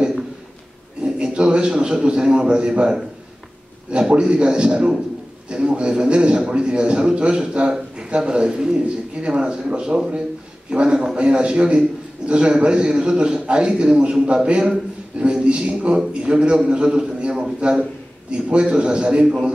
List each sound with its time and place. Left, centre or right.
1.0 s a man's voice: centre
4.1 s a man's voice: centre